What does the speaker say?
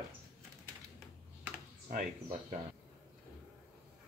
Aí que bacana.